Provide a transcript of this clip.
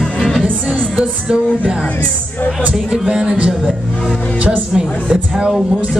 This is the slow dance. Take advantage of it. Trust me, it's how most of